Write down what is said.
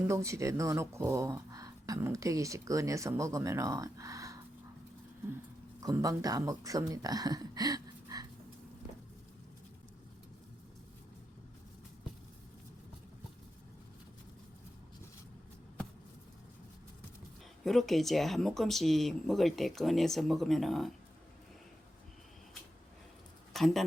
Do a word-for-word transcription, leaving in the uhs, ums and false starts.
냉동실에 넣어놓고 한 뭉태기씩 꺼내서 먹으면은 금방 다 먹습니다. 요렇게 이제 한 모금씩 먹을 때 꺼내서 먹으면은 간단.